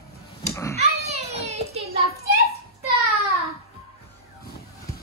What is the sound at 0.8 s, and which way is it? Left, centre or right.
Children playing, centre.